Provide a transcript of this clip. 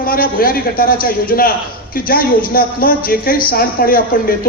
होणाऱ्या भुयारी गटाराच्या योजना की ज्या योजनातनं जे काही सांडपाणी आपण नेतो.